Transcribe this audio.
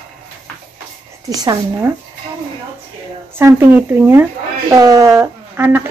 Di sana, samping itunya anak.